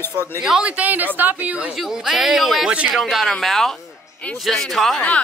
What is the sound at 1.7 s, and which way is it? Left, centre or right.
A man's voice, centre.